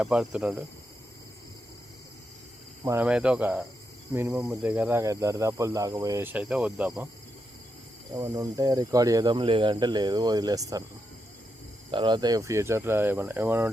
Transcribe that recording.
భయపడుతున్నాడు. మనమైతే ఒక మినిమం దగ్గర దాకా దరిదాపులు దాకా పోయేసి అయితే వద్దాము. ఏమన్నా ఉంటే రికార్డ్ చేద్దాం, లేదంటే లేదు వదిలేస్తాను. తర్వాత ఫ్యూచర్లో ఏమైనా.